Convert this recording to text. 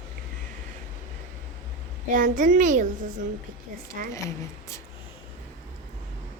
Beğendin mi yıldızını peki sen? Evet.